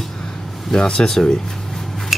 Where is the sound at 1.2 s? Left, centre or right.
Centre.